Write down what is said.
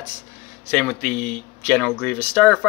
Same with the General Grievous Starfighter.